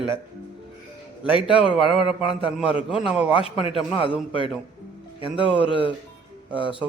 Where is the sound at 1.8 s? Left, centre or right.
Left.